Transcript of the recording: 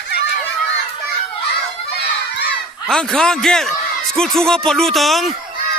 Ang khang gate school chhunga pawt lut ang.